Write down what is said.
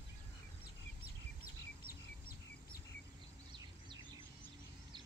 (no speech)